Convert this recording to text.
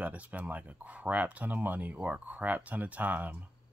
Got to spend like a crap ton of money or a crap ton of time.